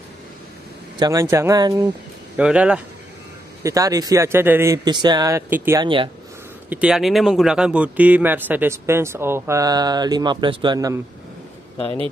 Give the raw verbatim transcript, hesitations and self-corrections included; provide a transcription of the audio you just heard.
Jangan-jangan ya udahlah, kita review aja dari bisnya Titian ya. Titian ini menggunakan bodi Mercedes-Benz O H lima belas dua enam. Nah, ini.